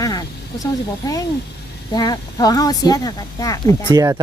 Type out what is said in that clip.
กูส่งสิบ่แพงแต่พอเฮาเสียถ้าก็จ้าง เสีย